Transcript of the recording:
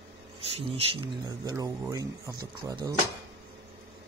Finishing the lowering of the cradle.